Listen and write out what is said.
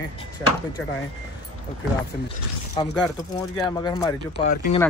छत पे चढ़ाएँ और फिर आपसे मिलते। हम घर तो पहुंच गए, मगर हमारी जो पार्किंग है ना।